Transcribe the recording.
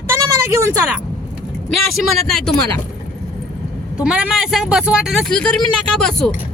ना मला घेऊन चला, मी अशी म्हणत नाही तुम्हाला. तुम्हाला माझ्या संग बसू वाटत असलं तर मी नका बसू.